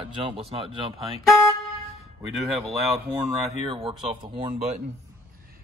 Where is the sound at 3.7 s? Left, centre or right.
Centre.